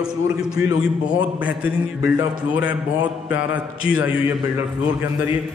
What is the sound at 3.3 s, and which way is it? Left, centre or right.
Mantra, left.